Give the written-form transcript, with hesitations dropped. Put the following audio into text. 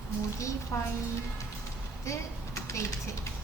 Modified date.